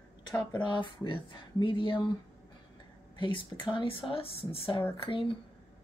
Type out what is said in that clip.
Top it off with medium paste picante sauce and sour cream.